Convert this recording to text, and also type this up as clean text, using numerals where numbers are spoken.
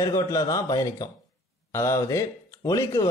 நேர்கோட்டில் தான் பயணிக்கும். அதாவது ஒளிக்கு